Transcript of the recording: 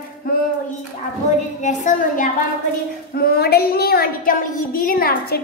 അപ്പോൾ ഒരു രസമൊന്നുമില്ല. അപ്പോൾ നമുക്കൊരു മോഡലിന് വേണ്ടിയിട്ട് നമ്മൾ ഇതിൽ നിറച്ചിട്ട്.